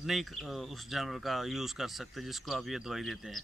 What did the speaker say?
नहीं उस जानवर का यूज़ कर सकते जिसको आप ये दवाई देते हैं।